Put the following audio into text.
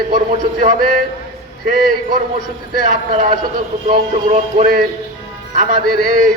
কর্মসূচি হবে, সেই কর্মসূচিতে আপনারা স্বতঃস্ফূর্ত অংশগ্রহণ করে আমাদের এই।